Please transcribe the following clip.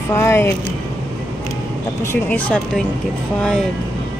5. Tapos yung isa, 25.